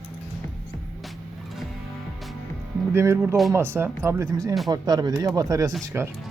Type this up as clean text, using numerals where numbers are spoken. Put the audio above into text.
Bu demir burada olmazsa tabletimiz en ufak darbede ya bataryası çıkar.